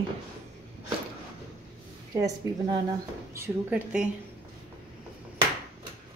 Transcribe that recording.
Recipe बनाना शुरू करते हैं।